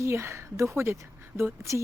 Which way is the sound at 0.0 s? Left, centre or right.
Right.